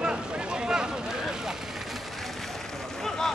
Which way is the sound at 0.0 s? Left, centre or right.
Centre.